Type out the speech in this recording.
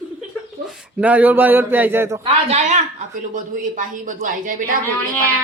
નારિયેળ બારિયેળ પી જાય તો. હા જાય, હા. આ પેલું બધું એ પાહી બધું આવી જાય બેટા.